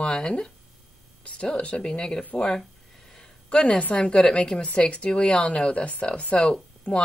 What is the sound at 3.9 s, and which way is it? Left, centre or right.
Speech, left.